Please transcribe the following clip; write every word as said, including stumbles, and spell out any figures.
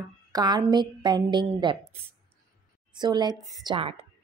karmic pending debts. So let's start.